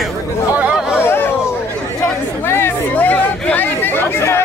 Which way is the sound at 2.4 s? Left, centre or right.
Left.